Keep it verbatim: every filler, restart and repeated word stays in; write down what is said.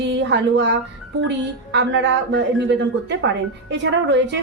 হালুয়া, পুরি আপনারা নিবেদন করতে পারেন। এছাড়াও রয়েছে।